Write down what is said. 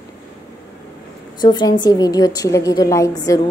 So friends, ये video अच्छी लगी तो लाइक ज़रूर।